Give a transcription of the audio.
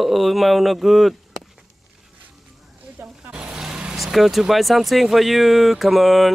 Oh, mouth no good. Let's go to buy something for you. Come on.